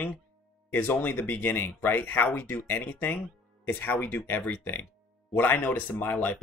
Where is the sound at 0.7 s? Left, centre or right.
Left.